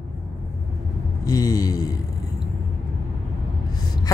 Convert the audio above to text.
이.